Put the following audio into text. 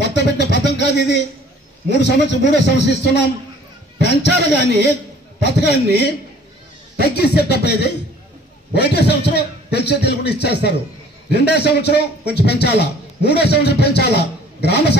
కొత్త పెట్టిన పథకం కాదు ఇది. 3 సంవత్సరం మూడో సంవత్సరం ఇస్తున్నాం. పెంచాలి కానీ పథకాన్ని తగ్గిస్తే తప్ప ఇది. ఒకటే సంవత్సరం తెలిసే తెలియకుండా ఇచ్చేస్తారు. రెండో సంవత్సరం కొంచెం పెంచాలా, మూడో సంవత్సరం పెంచాలా. గ్రామ.